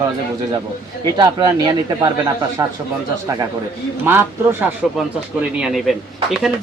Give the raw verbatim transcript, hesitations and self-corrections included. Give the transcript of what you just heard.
সহজে বুঝে যাব। এটা আপনারা নিয়ে নিতে পারবেন আপনার সাতশো পঞ্চাশ টাকা করে, মাত্র সাতশো পঞ্চাশ করে নিয়ে নেবেন। এখানে।